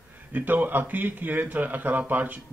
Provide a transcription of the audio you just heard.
Então, aqui que entra aquela parte.